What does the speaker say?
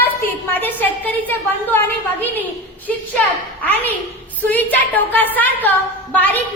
उपस्थित माझे शेतकरीचे बंधू आणि भगिनी, शिक्षक आणि सुईच्या टोकासारखं बारीक.